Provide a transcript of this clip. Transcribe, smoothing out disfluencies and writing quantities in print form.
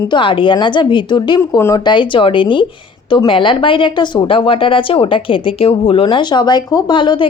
কিন্তু আরিয়ানা যা ভিতর ডিম কোনোটাই চড়েনি। তো মেলার বাইরে একটা সোডা ওয়াটার আছে, ওটা খেতে কেউ ভুলো না। সবাই খুব ভালো থেকো।